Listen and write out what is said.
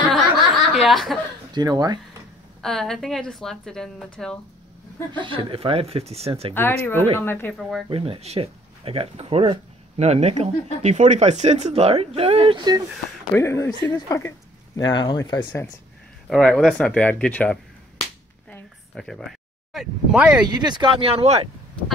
Yeah. Do you know why? I think I just left it in the till. Shit, if I had 50 cents, I'd give it I already wrote it on my paperwork. Wait a minute, shit. I got a quarter. No, a nickel. Be 45 cents a large. Oh, shit. Wait, let me see this pocket. Nah, only 5 cents. All right, well, that's not bad. Good job. Thanks. Okay, bye. Maya, you just got me on what?